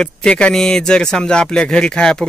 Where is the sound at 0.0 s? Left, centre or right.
Centre.